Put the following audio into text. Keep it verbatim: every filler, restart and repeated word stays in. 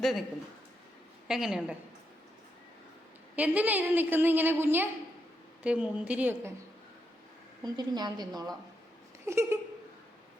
ഇത് നിൽക്കുന്നു. എങ്ങനെയുണ്ട്? എന്തിനാ ഇത് നിൽക്കുന്നു ഇങ്ങനെ കുഞ്ഞ്? ഇത് മുന്തിരിയൊക്കെ, മുന്തിരി ഞാൻ തിന്നോളാം.